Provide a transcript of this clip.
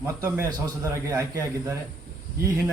ಮತ್ತೊಮ್ಮೆ ಸಂಸದರಾಗಿ ಆಯ್ಕೆಯಾಗಿದ್ದಾರೆ. ಈ ಹಿನ್ನೆಲೆ.